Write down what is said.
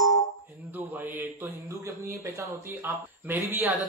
हिंदू भाई, एक तो हिंदू की अपनी ये पहचान होती है। आप मेरी भी ये आदत।